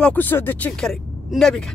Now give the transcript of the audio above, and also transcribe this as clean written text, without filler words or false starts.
Waa ku soo dejin karay nebiga.